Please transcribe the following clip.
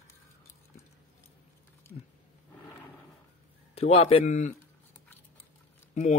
ถือว่าเป็น หมู่